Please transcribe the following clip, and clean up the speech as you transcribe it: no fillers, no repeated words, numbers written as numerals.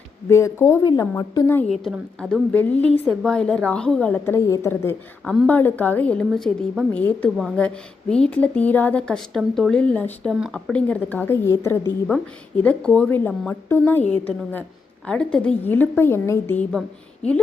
கோவிலில் மட்டும்தான் ஏற்றணும். அதுவும் வெள்ளி செவ்வாயில் ராகு காலத்தில் ஏற்றுறது. அம்பாளுக்காக எலுமிச்சை தீபம் ஏற்றுவாங்க. வீட்டில் தீராத கஷ்டம், தொழில் நஷ்டம் அப்படிங்கிறதுக்காக ஏற்றுற தீபம். இதை கோவிலில் மட்டும்தான் ஏற்றணுங்க. அடுத்தது இலுப்பை எண்ணெய் தீபம்.